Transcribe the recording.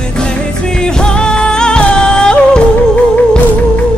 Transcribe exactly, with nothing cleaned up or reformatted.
It takes me home.